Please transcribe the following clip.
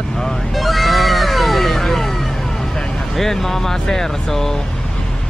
Okay. Sa oras, thank you, thank you. Ayun mga master, so.